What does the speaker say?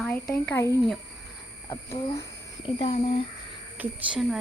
ചായ ടൈം കഴിഞ്ഞു. അപ്പോൾ ഇതാണ് കിച്ചൺ.